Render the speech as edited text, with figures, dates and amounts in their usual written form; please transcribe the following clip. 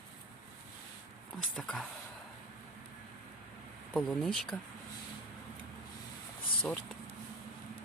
Ось така полуничка, сорт.